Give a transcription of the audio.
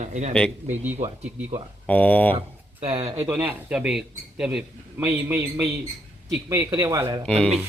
ไอเนี่ย เบรก เบรกดีกว่าจิกดีกว่า อ๋อ ครับแต่ไอตัวเนี้ยจะเบรกไม่จิกไม่เขาเรียกว่าอะไรล่ะมันไม่